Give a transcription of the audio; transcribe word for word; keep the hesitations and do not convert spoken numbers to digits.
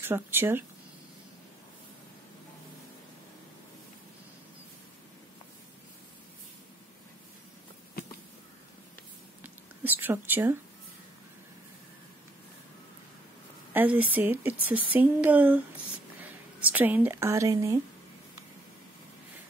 Structure. Structure. As I said, it's a single strand R N A.